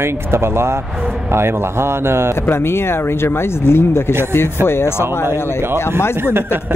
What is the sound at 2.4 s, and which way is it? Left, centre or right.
Speech, left.